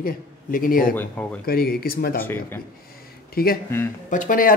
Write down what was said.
ठीक है, लेकिन ये हो गई, करी गई, किस्मत आ गई आपकी। ठीक है, 55,000।